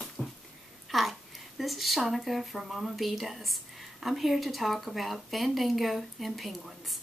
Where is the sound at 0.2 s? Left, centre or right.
Left.